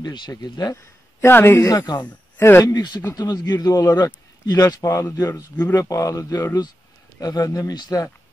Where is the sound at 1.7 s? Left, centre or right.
Left.